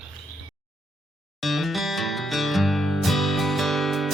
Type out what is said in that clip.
(no speech)